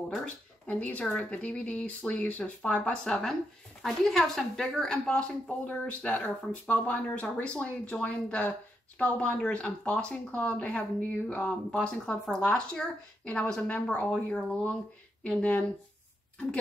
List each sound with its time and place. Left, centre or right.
0.2 s speech: left
3.8 s speech: centre
5.7 s speech: left
11.7 s speech: centre